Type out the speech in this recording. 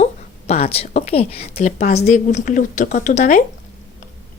5। ওকে, তাহলে 5 দিয়ে গুণ করলে উত্তর কত দাঁড়ায়?